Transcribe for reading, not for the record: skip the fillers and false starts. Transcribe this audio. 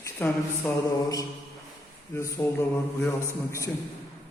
İki tane bir sağda var. Bir de solda var buraya asmak için.